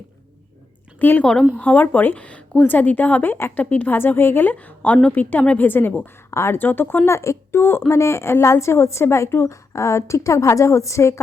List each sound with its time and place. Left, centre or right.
0.9 s speech: left
1.2 s a woman's voice: centre; by 5.9 s left
6.3 s speech: left
6.6 s a woman's voice: left